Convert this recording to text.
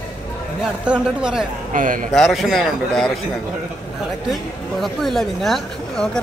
ഇനി അടുത്ത കണ്ടിട്ട് പറയാം. അതെ. ഡയറക്ഷൻ എങ്ങനെയുണ്ട്? ഡയറക്ഷനൊക്കെ ഡയറക്റ്റ് കുഴപ്പമില്ല. പിന്നെ നമുക്ക്.